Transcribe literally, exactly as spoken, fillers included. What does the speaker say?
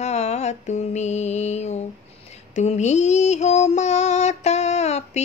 तुम्ही हो, तुम्ही हो माता।